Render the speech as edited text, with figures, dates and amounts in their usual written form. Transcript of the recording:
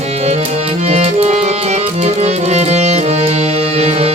(no speech)